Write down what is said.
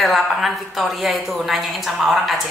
Lapangan Victoria itu, nanyain sama orang.